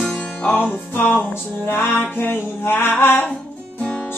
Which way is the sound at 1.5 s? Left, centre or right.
Left.